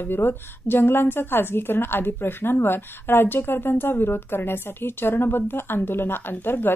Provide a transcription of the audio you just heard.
विरोध, जंगलांचं खासगीकरण आदी प्रश्नांवर राज्यकर्त्यांचा विरोध करण्यासाठी चरणबद्ध आंदोलनाअंतर्गत.